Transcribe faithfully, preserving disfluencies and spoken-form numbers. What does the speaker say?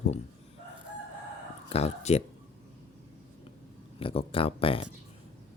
ผม เก้าเจ็ด แล้วก็ เก้าแปด